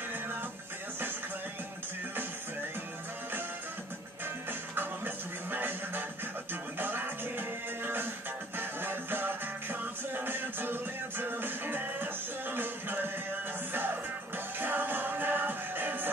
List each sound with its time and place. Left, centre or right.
4.5 s music: right
14.6 s music: right